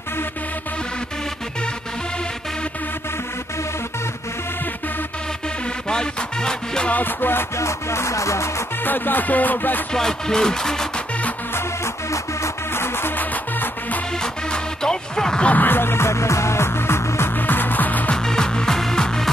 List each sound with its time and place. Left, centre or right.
5.9 s music: centre
6.9 s music: left
7.5 s music: left
8.8 s music: left
9.9 s speech: centre
11.5 s music: left
12.7 s music: left
13.1 s music: left
14.1 s music: centre
15.4 s music: left
17.3 s music: left
18.1 s music: centre